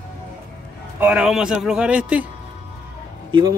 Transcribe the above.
Ahora vamos a aflojar este y vamos.